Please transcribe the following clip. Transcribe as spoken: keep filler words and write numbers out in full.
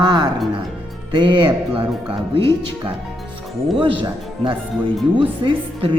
Гарна, тепла рукавичка схожа на свою сестричку.